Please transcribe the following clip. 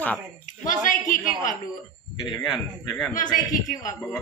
ครับ มอไซค์ขี่คิงออกดู เฮ็ดงาน มอไซค์ขี่คิงออกดู